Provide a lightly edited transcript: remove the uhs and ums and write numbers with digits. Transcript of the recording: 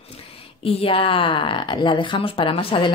Y ya la dejamos para más adelante.